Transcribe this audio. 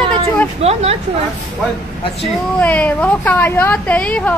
Chue. Vos no, Chue. Chue, vos caballote, hijo.